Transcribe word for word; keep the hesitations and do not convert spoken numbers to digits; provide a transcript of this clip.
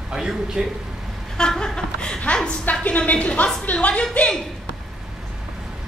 Are you okay? I'm stuck in a mental hospital. What do you think?